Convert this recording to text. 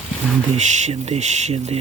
Де ще, де ще, де?